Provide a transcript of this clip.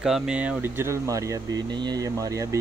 का में original Maria B नहीं है, ये मारिया बी।